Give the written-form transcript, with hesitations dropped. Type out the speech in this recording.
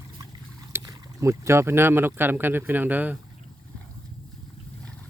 หมุดจอพี่น้อง มาลกกานำกันเด้อพี่น้องเด้อ